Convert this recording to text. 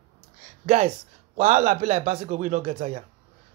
Guys, wahala be like bicycle wey no get tire.